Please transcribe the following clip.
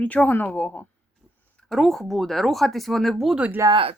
Нічого нового. Рух буде. Рухатись вони будуть для.